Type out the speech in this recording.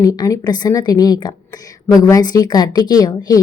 आणि प्रसन्नतेने ऐका. भगवान श्री कार्तिकेय हे.